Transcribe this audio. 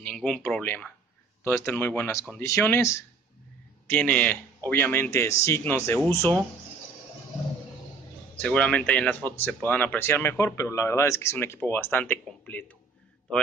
Ningún problema. Todo está en muy buenas condiciones. Tiene obviamente signos de uso. Seguramente ahí en las fotos se podrán apreciar mejor, pero la verdad es que es un equipo bastante completo.